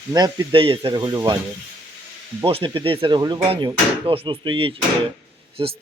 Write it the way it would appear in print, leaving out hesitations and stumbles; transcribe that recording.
Не піддається регулюванню. Bosch не піддається регулюванню, і то, що тут стоїть.